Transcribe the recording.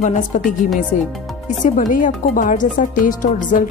वनस्पति घी में से। इससे भले ही आपको बाहर जैसा टेस्ट और रिजल्ट।